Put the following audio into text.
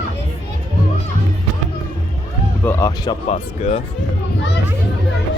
Bu da ahşap baskı.